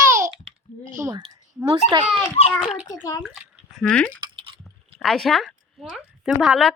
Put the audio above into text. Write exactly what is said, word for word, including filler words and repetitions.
তোমা মুস্তাক। হুম আয়শা, তুমি ভালো।